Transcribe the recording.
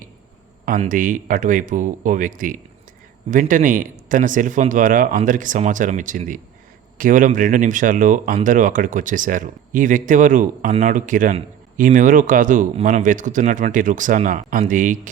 అంది అటువైపు ఓ వ్యక్తి. వెంటనే తన సెల్ ఫోన్ ద్వారా అందరికీ సమాచారం ఇచ్చింది. కేవలం 2 నిమిషాల్లో అందరూ అక్కడికి వచ్చేశారు. ఈ వ్యక్తి ఎవరు అన్నాడు కిరణ్. ఈమెవరో కాదు, మనం వెతుకుతున్నటువంటి రుక్సానా అంది.